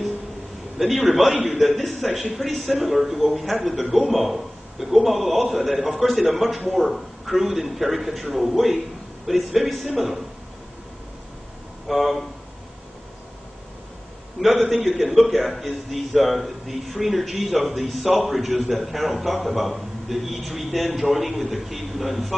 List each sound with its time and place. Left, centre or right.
0.7 s speech: centre
11.9 s speech: centre
14.5 s speech: centre